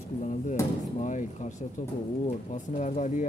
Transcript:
Kullanıldı. İsmail karşıda topu. Uğur pasını verdi Ali'ye.